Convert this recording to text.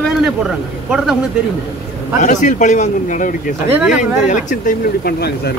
வேணும்னே போடுறாங்க. போடுறது உங்களுக்கு தெரியுமே. அரசியல் பழிவாங்கும் நடவடிக்கை சார். ஏன் இந்த எலெக்ஷன் டைம்ல இப்படி பண்றாங்க சார்?